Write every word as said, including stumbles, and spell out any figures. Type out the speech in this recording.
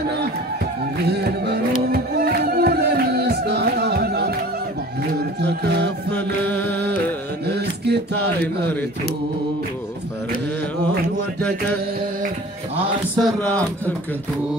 እልል በሉ ቁሙ ለምስጋና። ባህር ተከፈለ እስኪታይ መሬቱ፣ ፈርዖን ወደቀ አልሰራም ትምክህቱ።